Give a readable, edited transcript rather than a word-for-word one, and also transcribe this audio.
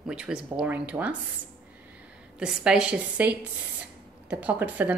which was boring to us. The spacious seats, the pocket for the